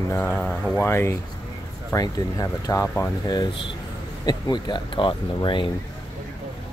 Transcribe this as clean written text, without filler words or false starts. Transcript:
Hawaii, Frank didn't have a top on his. We got caught in the rain.